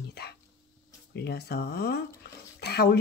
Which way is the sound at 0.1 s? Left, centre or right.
Left.